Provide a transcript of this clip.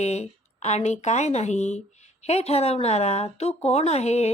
आणि काय नाही हे ठरवणारा तू कोण आहे?